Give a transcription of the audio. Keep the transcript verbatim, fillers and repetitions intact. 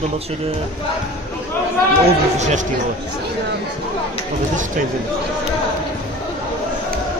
Dan dat ze de, de overige zestien wordt. Of is dit tweeëntwintig?